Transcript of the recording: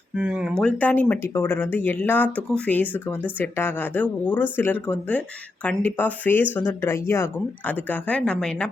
முல்தானி மட்டி powder வந்து எல்லாத்துக்கும் ஃபேஸுக்கு வந்து செட் ஆகாது. ஒரு சிலருக்கு வந்து கண்டிப்பாக ஃபேஸ் வந்து ட்ரை ஆகும். அதுக்காக நம்ம என்ன